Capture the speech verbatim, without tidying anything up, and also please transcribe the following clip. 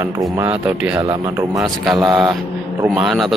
Rumah atau di halaman rumah skala rumahan atau.